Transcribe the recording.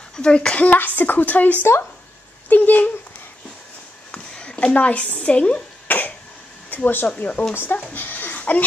A very classical toaster. Ding ding. A nice sink to wash up your all stuff. And